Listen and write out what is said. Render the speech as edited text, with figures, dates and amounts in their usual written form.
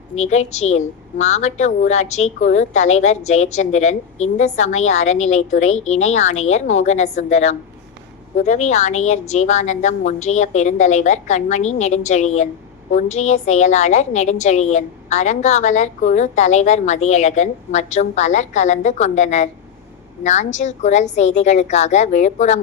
நிகழ்ச்சியில் மாவட்ட ஊராட்சி குழு தலைவர் ஜெயச்சந்திரன், இந்து சமய அறநிலைத்துறை இணை ஆணையர் மோகனசுந்தரம், உதவி ஆணையர் ஜீவானந்தம், ஒன்றிய பெருந்தலைவர் கண்மணி நெடுஞ்செழியன், ஒன்றிய செயலாளர் நெடுஞ்செழியன், அறங்காவலர் குழு தலைவர் மதியழகன் மற்றும் பலர் கலந்து கொண்டனர். நாஞ்சில் குரல் செய்திகளுக்காக விழுப்புரம்.